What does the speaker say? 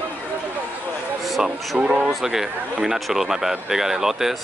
Some churros, look at, I mean not churros, my bad. They got elotes.